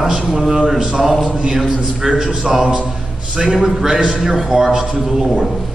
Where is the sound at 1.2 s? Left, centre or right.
Right.